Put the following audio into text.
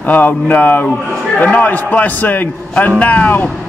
Oh no, the Knight's Blessing, and now